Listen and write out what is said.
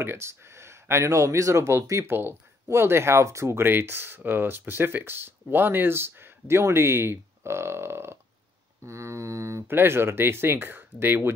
Targets. And you know, miserable people, well, they have two great specifics. One is the only pleasure they think they would